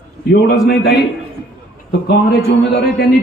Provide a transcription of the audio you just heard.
एवढंच नाही ताई, तर काँग्रेसचे उमेदवार आहे त्यांनी.